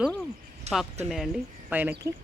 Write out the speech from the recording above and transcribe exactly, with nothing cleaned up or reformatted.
పాకుతున్నాయండి పైనకి.